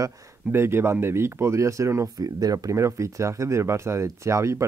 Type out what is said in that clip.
De que Van de Beek podría ser uno de los primeros fichajes del Barça de Xavi para